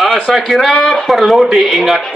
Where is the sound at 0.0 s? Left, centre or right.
Centre.